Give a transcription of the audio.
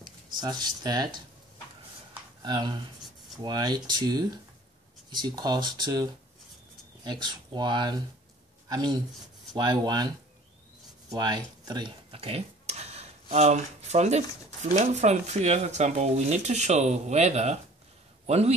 Such that y2 is equals to x1, I mean y1, y3. Okay. Remember from the previous example, we need to show whether when we